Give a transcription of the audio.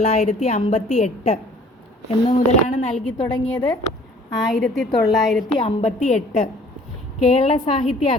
1958. എന്നു മുതലാണ് നൽകി തുടങ്ങിയത്? 1958. കേരള സാഹിത്യ.